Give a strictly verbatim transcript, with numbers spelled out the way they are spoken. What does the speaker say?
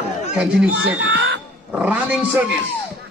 Continue service. Running service.